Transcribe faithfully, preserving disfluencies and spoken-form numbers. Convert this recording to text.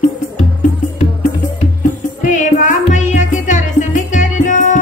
रेवा मैया के दर्शन कर लो।